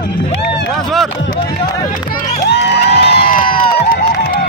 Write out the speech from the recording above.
Once more.